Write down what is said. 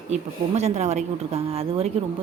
இப்போ பொம்மசந்திரா வரைக்கும் விட்ருக்காங்க. அது வரைக்கும் ரொம்ப.